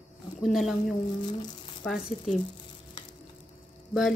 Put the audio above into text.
Ako na lang yung positive. Bali,